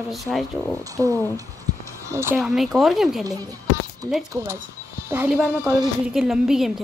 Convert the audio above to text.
तो क्या हम एक और गेम खेलेंगे। Let's go guys. पहली बार मैं call of duty की लंबी गेम।